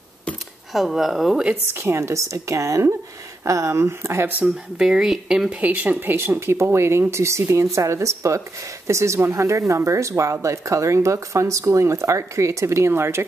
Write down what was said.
Hello, it's Candace again. I have some very impatient, patient people waiting to see the inside of this book. This is 100 Numbers, Wildlife Coloring Book, Fun Schooling with Art, Creativity, and Large